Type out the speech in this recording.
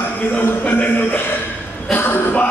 വിവിധ ഉൽപ്പന്നങ്ങൾ.